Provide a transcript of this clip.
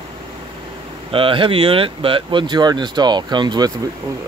Heavy unit, but wasn't too hard to install. Comes with